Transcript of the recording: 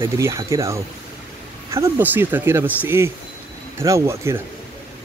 تجريحه كده اهو، حاجات بسيطة كده بس إيه تروق كده.